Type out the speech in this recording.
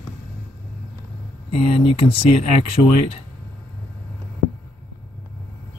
And you can see it actuate.